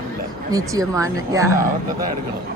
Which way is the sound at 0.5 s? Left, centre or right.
Centre.